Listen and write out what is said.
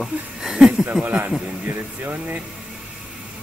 Lei sta volando in direzione.